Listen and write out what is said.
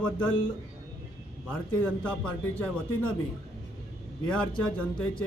बद्दल भारतीय जनता पार्टीच्या वतीनं मी बिहारच्या जनतेचे.